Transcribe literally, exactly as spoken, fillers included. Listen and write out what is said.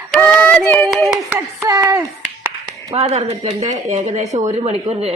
Success. വാ തുറന്നിട്ടുണ്ട്. ഏകദേശം ഒരു മണിക്കൂർ.